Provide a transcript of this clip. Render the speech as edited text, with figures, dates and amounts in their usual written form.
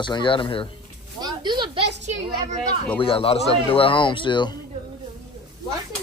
I ain't got him here. Then do the best cheer you ever got. But we got a lot of stuff to do at home still.